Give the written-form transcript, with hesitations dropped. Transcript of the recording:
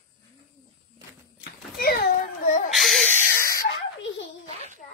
Sungguh.